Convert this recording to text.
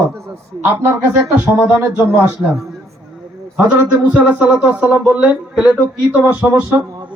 আপনার কাছে একটা সমাধানের জন্য আসলাম। হযরত মুসা আলাইহিস সালাম বললেন, প্লেটো কি তোমার সমস্যা?